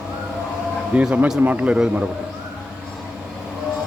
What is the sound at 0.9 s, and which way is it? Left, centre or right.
A man's voice, centre.